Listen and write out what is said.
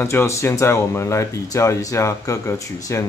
那就现在我们来比较一下各个曲线。